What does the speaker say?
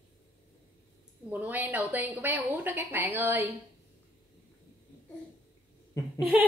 Mùa Noel đầu tiên của bé Út đó các bạn ơi.